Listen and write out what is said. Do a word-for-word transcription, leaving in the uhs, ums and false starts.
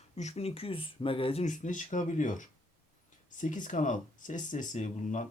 üç bin iki yüz megahertz'in üstüne çıkabiliyor. sekiz kanal ses desteği bulunan.